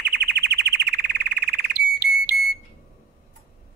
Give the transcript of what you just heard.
(no speech)